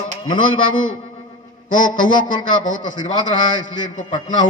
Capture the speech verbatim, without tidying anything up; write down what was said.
मनोज बाबू को कौआ कोल का बहुत आशीर्वाद रहा है, इसलिए इनको पटना।